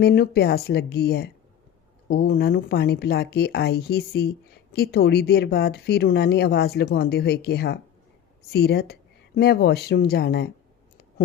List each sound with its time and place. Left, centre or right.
0.0 s speech: left